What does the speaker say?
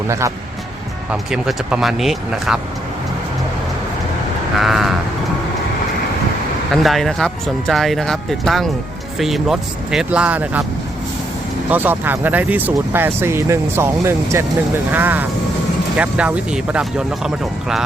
นะครับ ความเข้มก็จะประมาณนี้นะครับ ท่านใดนะครับสนใจนะครับติดตั้งฟิล์มรถเทสลานะครับ ก็สอบถามกันได้ที่ 0841217115 แก๊ปดาววิถีประดับยนต์นครปฐมครับ